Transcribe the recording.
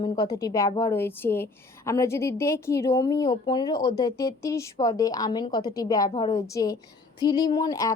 Amen কথাটি ব্যবহার হয়েছে। আমরা যদি দেখি রোমীয় 15 অধ্যায় 33 পদে আমেন কথাটি ব্যবহার হয়েছে। ফিলিমন 1।